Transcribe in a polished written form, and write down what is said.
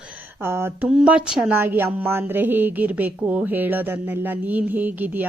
ತುಂಬ ಚೆನ್ನಾಗಿ ಅಮ್ಮ ಅಂದರೆ ಹೇಗಿರಬೇಕು ಹೇಳೋದನ್ನೆಲ್ಲ, ನೀನು ಹೇಗಿದೆಯಾ?